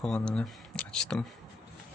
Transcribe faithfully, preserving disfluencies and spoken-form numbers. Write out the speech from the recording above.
Kovanını açtım.